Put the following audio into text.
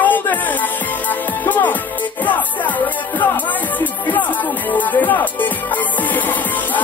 All the hands. Come on. Clap, Essa é a letra mais difícil do mundo, hein? Clap. Assim, ó.